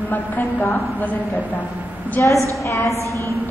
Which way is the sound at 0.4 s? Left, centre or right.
Left.